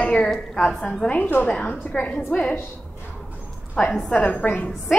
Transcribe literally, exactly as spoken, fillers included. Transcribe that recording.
Year, God sends an angel down to grant his wish. But instead of bringing